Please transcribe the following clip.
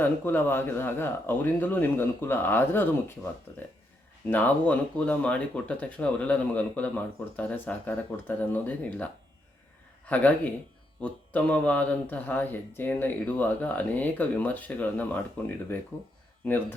ಅನುಕೂಲವಾಗಿದಾಗ ಅವರಿಂದಲೂ ನಿಮ್ಗೆ ಅನುಕೂಲ ಆದರೆ ಅದು ಮುಖ್ಯವಾಗ್ತದೆ. ನಾವು ಅನುಕೂಲ ಮಾಡಿಕೊಟ್ಟ ತಕ್ಷಣ ಅವರೆಲ್ಲ ನಮಗೆ ಅನುಕೂಲ ಮಾಡಿಕೊಡ್ತಾರೆ, ಸಹಕಾರ ಕೊಡ್ತಾರೆ ಅನ್ನೋದೇನಿಲ್ಲ. ಹಾಗಾಗಿ ಉತ್ತಮವಾದಂತಹ ಹೆಜ್ಜೆಯನ್ನು ಇಡುವಾಗ ಅನೇಕ ವಿಮರ್ಶೆಗಳನ್ನು ಮಾಡಿಕೊಂಡಿಡಬೇಕು. ನಿರ್ಧಾರ.